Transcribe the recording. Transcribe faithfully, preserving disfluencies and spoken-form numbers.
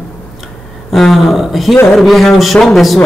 Uh, here we have shown this one.